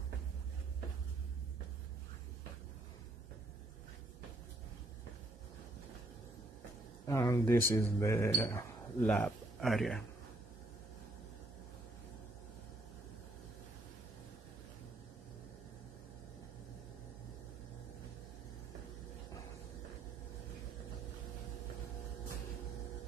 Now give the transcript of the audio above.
And this is the lab area.